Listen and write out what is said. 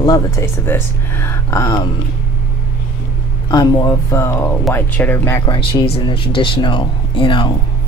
Love the taste of this. I'm more of a white cheddar macaroni and cheese than the traditional, you know,